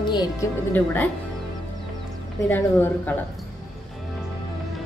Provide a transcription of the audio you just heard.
ഭംഗിയായിരിക്കും ഇതിന്റെ കൂടെ. അപ്പോൾ ഇതാണ് വേറൊരു കളർ.